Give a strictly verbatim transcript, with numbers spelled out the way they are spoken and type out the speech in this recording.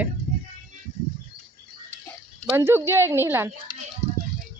બંદૂક જો એક નીલાન.